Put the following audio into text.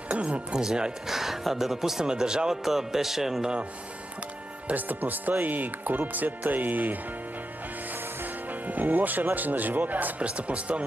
Извинявайте, да напуснем държавата, беше престъпността и корупцията и лошия начин на живот, престъпността.